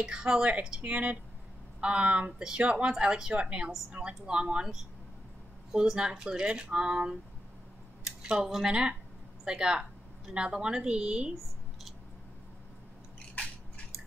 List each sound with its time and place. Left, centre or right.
0.0 s speech: centre
5.7 s a woman's voice: centre